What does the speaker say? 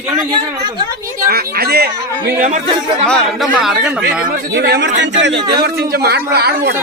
అదే మేము విమర్శించలేదు, అడగండి. మేము విమర్శించలేదు, విమర్శించే మాటలు ఆడకూడదు.